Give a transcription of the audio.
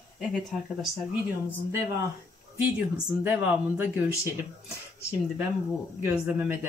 Evet arkadaşlar, videomuzun devamında görüşelim. Şimdi ben bu gözlememe de.